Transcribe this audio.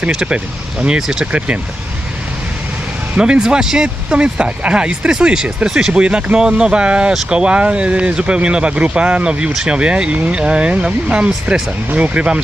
Jeszcze pewien. To nie jest jeszcze klepnięte. No więc właśnie, no więc tak. Aha, i stresuję się, bo jednak no, nowa szkoła, zupełnie nowa grupa, nowi uczniowie i no, mam stresa. Nie ukrywam.